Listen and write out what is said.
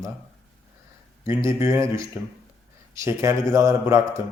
Günde bir öğüne düştüm. Şekerli gıdaları bıraktım.